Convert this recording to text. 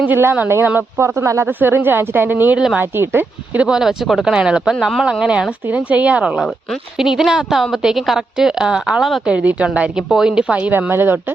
ഇല്ലാന്നുണ്ടെങ്കിൽ നമ്മൾ പുറത്ത് നല്ലാത്ത സിറിഞ്ച് വാങ്ങിച്ചിട്ട് അതിൻ്റെ നീഡിൽ മാറ്റിയിട്ട് ഇതുപോലെ വെച്ച് കൊടുക്കണതാണ് എളുപ്പം. നമ്മളങ്ങനെയാണ് സ്ഥിരം ചെയ്യാറുള്ളത്. പിന്നെ ഇതിനകത്താകുമ്പോഴത്തേക്കും കറക്റ്റ് അളവൊക്കെ എഴുതിയിട്ടുണ്ടായിരിക്കും. 0.5 ml തൊട്ട്.